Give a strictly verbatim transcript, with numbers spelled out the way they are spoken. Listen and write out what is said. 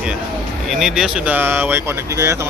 Ya, ini dia sudah Y-Connect juga ya teman.